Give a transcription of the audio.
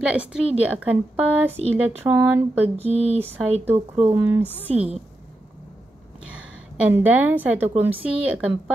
Complex 3 dia akan pass elektron pergi cytochrome C. And then cytochrome C akan